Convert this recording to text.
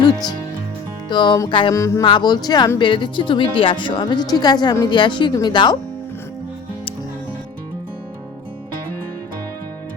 লুচি। তো মা বলছে আমি বেড়ে দিচ্ছি, তুমি দিয়ে আসো। আমি বলছি ঠিক আছে, আমি দিয়ে আসি, তুমি দাও।